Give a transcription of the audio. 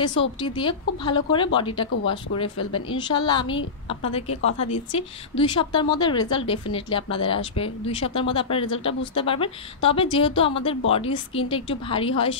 সোপটি দিয়ে খুব ভালো করে বডিটাকে ওয়াশ করে ফেলবেন। ইনশাল্লাহ আমি আপনাদেরকে কথা দিচ্ছি, 2 সপ্তাহের মধ্যে রেজাল্ট ডেফিনেটলি আপনাদের আসবে। 2 সপ্তাহের মধ্যে আপনার রেজাল্টটা বুঝতে পারবেন। তবে যেহেতু আমাদের বডির স্কিনটা একটু ভারী হয়,